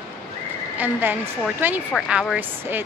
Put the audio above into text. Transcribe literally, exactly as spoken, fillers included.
And then for twenty-four hours,